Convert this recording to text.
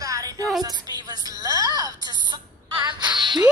Right.